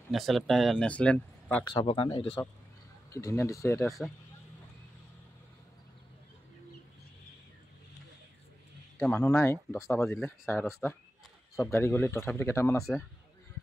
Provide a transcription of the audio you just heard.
National park চাবৰ কাৰণে। এইটো চাওক কি ধুনীয়া দৃশ্য ইয়াতে আছে। এতিয়া মানুহ নাই, 10টা বাজিলে, 10:30। চব গাড়ী গ'লে, তথাপিতো কেইটামান আছে।